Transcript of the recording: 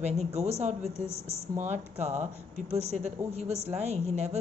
When he goes out with his smart car, people say that, oh, he was lying, he never